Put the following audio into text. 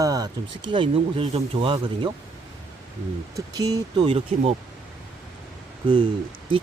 좀 습기가 있는 곳을 좀 좋아하거든요. 특히 또 이렇게 뭐 그